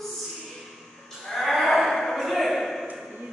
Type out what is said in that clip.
See. What am I doing?